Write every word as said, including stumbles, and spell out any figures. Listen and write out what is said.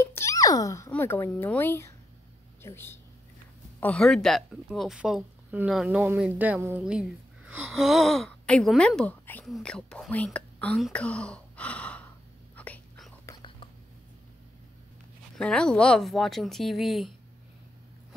Yeah, I'm gonna go annoy Yoshi. I heard that little foe. Not annoy me damn, I'm gonna leave you. I remember. I can go prank Uncle. Okay, I'm gonna go prank Uncle. Man, I love watching T V.